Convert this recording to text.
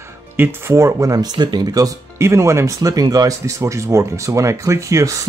it for when I'm sleeping, because even when I'm sleeping, guys, this watch is working. So when I click here